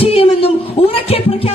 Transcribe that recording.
ചെയ്യുമെന്നും ഉറക്കെ.